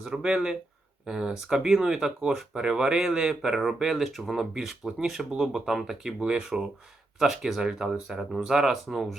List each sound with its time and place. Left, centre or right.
0.0 s speech: centre